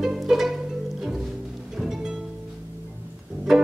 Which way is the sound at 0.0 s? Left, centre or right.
Centre.